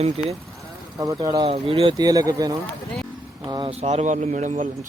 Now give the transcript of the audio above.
కాబట్టి ఆడ video తీయలేకపోయాను. Sir వాళ్ళు, మేడం వాళ్ళు.